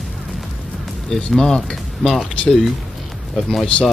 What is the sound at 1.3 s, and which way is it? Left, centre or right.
Speech, left.